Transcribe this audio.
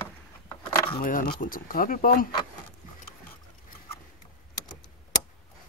Haben wir ja noch unseren Kabelbaum.